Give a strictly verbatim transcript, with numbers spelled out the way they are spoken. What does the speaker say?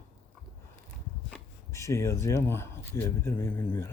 Bir şey yazıyor ama okuyabilir miyim bilmiyorum.